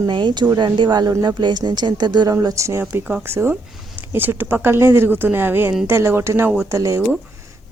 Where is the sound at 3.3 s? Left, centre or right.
Right.